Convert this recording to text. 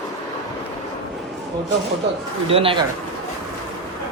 Photo photo, video नाही काढत.